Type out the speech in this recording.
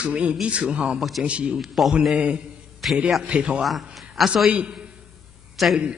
因为米厝吼目前是有部分的提了提土啊，所以在。